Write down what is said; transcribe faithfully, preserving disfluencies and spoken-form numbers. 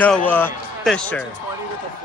Noah Fisher.